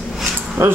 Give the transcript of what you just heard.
Og.